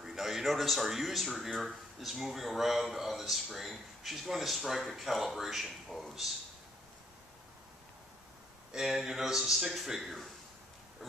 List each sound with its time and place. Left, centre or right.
0.0 s a man's voice: centre
8.7 s a man's voice: centre